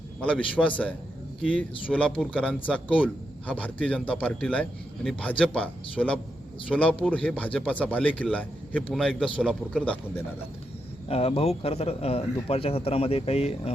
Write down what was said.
मला विश्वास आहे की सोलापूरकरांचा कौल हा भारतीय जनता पार्टीला आहे आणि भाजपा सोलापूर हे भाजपाचा बालेकिल्ला आहे, हे पुन्हा एकदा सोलापूरकर दाखवून देणार आहेत. भाऊ, खरं तर दुपारच्या सत्रामध्ये काही